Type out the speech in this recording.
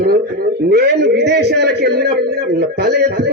నేను విదేశాలకు వెళ్ళిన తల ఎత్తు.